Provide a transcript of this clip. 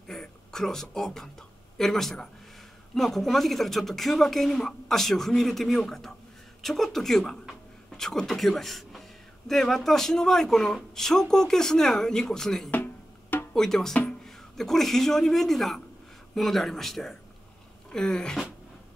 Close open とやりましたが、まあここまで来たらちょっとキューバ系にも足を踏み入れてみようかと。ちょこっとキューバ、ちょこっとキューバです。で、私の場合この小口径スネア2個常に置いてますね。で、これ非常に便利なものでありまして、